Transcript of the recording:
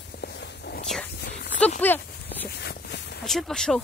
Тихо. Стоп, я... Всё. А чё пошел?